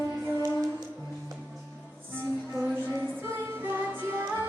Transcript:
Cicho, że słychać.